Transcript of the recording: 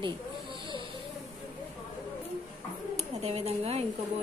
అదేవిధంగా ఇంకో బౌల్.